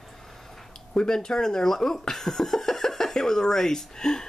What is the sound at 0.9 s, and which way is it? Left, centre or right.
Speech, left.